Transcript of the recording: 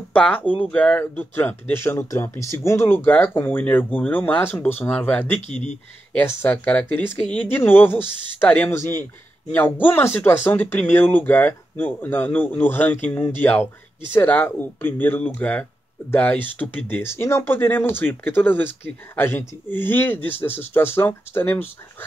Ocupar o lugar do Trump, deixando o Trump em segundo lugar, como o energúmeno máximo. Bolsonaro vai adquirir essa característica e, de novo, estaremos em alguma situação de primeiro lugar no ranking mundial, que será o primeiro lugar da estupidez. E não poderemos rir, porque todas as vezes que a gente ri dessa situação, estaremos